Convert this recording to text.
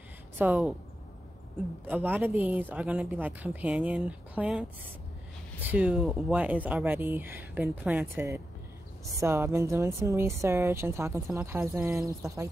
So a lot of these are going to be like companion plants to what is already been planted. So I've been doing some research and talking to my cousin and stuff like